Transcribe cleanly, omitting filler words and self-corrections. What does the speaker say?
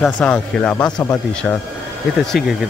Casa Ángela, más zapatillas. Este sí que